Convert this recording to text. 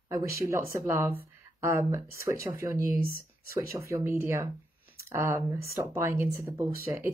I wish you lots of love. Switch off your news, switch off your media, stop buying into the bullshit.